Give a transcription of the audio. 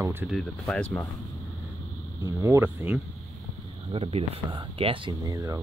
Able to do the plasma in water thing. I've got a bit of gas in there that I